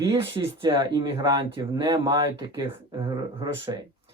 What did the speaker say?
Більшість іммігрантів не мають таких грошей.